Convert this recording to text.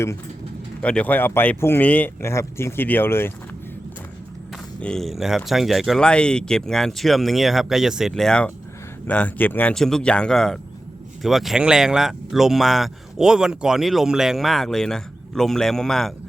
ม ก็เดี๋ยวค่อยเอาไปพรุ่งนี้นะครับ ทิ้งทีเดียวเลย นี่นะครับ ช่างใหญ่ก็ไล่เก็บงานเชื่อมอย่างเงี้ยครับใกล้จะเสร็จแล้ว นะเก็บงานเชื่อมทุกอย่างก็ ถือว่าแข็งแรงละลมมาโอ้ยวันก่อนนี้ลมแรงมากเลยนะลมแรงมากๆ